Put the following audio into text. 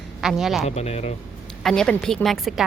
อันเนี้ยแหละ Habanero. อันนี้เป็นพริกเม็กซิกั